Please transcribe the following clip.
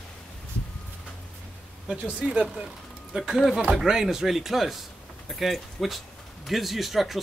But you'll see that the curve of the grain is really close, okay, which gives you structural